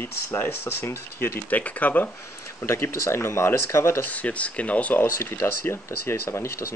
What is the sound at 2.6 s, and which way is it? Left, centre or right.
Speech, left.